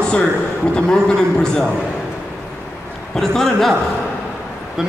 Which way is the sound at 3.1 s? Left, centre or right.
Centre.